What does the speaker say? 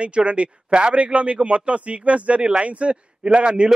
చూడండి, ఫ్యాబ్రిక్ లో మీకు మొత్తం సీక్వెన్స్ జరీ లైన్స్ ఇలాగా.